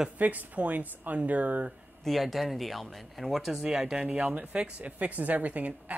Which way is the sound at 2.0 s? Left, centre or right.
Centre.